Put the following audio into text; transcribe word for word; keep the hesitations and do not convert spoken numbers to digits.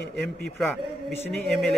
एमपिफ्रा बिसोरनि M L A.